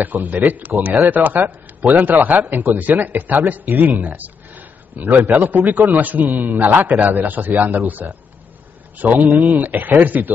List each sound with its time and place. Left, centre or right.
0.0 s a man's voice: right
4.0 s a sound: right
5.3 s a man's voice: right
9.3 s speech: centre
9.6 s a man's voice: right